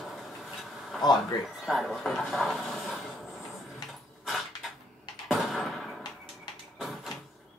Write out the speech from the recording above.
Oh, great. Sparo.